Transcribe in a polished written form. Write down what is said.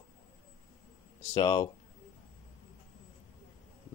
So.